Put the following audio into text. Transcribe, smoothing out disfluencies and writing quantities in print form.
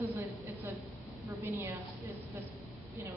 It's a Robinia, it's this, you know,